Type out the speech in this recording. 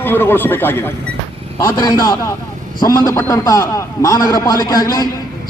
ತೀವ್ರಗೊಳಿಸಬೇಕಾಗಿದೆ. ಆದ್ದರಿಂದ ಸಂಬಂಧಪಟ್ಟಂತ ಮಹಾನಗರ ಪಾಲಿಕೆ ಆಗಲಿ.